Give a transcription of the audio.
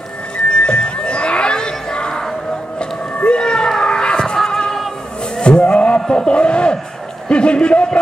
Ja, co to je? Ty jsi mi.